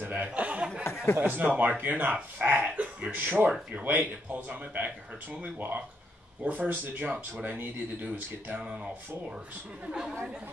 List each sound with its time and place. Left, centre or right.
0.0 s speech: right
0.3 s speech: right
0.9 s speech: left
1.2 s speech: right
8.6 s speech: right